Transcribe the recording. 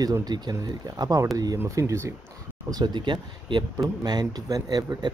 ചെയ്തുകൊണ്ടിരിക്കുകയെന്ന് വിചാരിക്കുക. അപ്പോൾ അവിടെ ഒരു EMF induce ചെയ്യും. അപ്പോൾ ശ്രദ്ധിക്കുക, എപ്പോഴും മാഗ്നറ്റിക്.